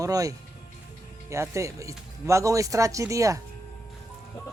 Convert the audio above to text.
Roy. Yate, bagong strategy diya.